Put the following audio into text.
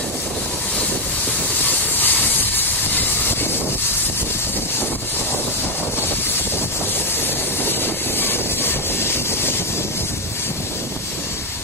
(no speech)